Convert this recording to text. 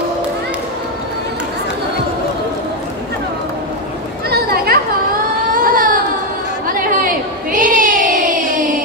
Hello，大家好。Hello，我哋係 BINI。